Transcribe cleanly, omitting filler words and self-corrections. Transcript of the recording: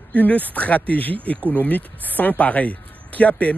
Une stratégie économique sans pareil qui a permis